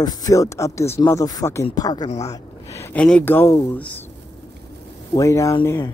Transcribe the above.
Filled up this motherfucking parking lot. And it goes way down there.